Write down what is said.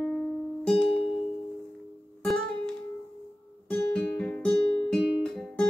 (no speech)